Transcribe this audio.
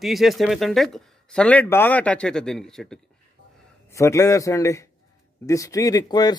తీసేస్తే ఏమవుతుందంటే సన్లైట్ బాగా టచ్ అవుతుంది దీనికి, చెట్టుకి. ఫర్టిలైజర్స్ అండి. This tree requires